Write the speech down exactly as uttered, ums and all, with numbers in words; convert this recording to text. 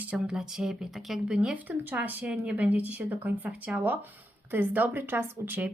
Dla Ciebie. Tak jakby nie w tym czasie, nie będzie Ci się do końca chciało. To jest dobry czas u Ciebie.